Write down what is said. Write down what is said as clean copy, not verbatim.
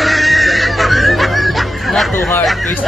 Not too hard.